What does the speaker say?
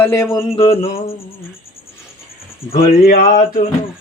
వలె ఉందును, గొల్యాతును.